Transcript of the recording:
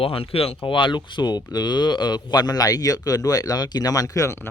หัวเครื่องเพราะว่าลูกสูบหรือควันมันไหลเยอะเกินด้วย แล้วก็กินน้ำมันเครื่องนะ